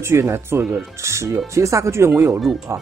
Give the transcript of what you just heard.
巨人来做一个持有。其实萨克巨人我有入啊。